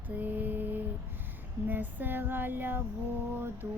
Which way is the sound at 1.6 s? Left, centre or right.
Right.